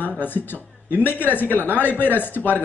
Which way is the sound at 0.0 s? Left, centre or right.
Left.